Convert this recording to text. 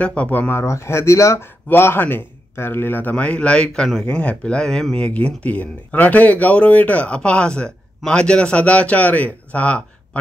පපු අමාරුවක් හැදිලා වාහනේ පැරලිලා තමයි ලයිට් කණුවකින් හැප්පිලා මේ මිය ගිහින් තියෙන්නේ. රටේ ගෞරවයට අපහාස, මහජන සදාචාරය සහ